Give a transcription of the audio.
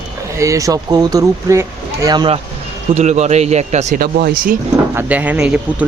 এই সব কবুতর উপরে। এই আমরা পুতুলের ঘরে এই যে একটা সেট আপ বহাইছি। আর দেখেন এই যে পুতুল।